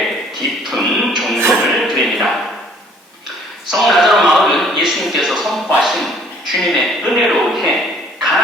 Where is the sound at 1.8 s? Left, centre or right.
Centre.